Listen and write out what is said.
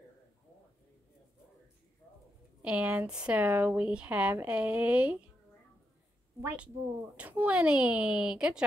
And so we have a whiteboard. 20. Good job.